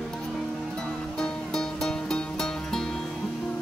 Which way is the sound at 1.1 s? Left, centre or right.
Centre.